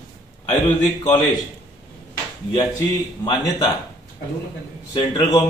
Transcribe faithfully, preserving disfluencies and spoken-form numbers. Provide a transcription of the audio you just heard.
Ayurvedic college याची मान्यता central government.